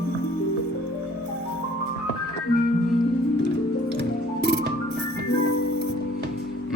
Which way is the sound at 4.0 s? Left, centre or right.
Right.